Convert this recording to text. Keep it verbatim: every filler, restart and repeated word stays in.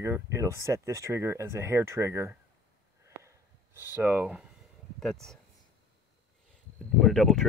It'll set this trigger as a hair trigger. So that's what a double trigger.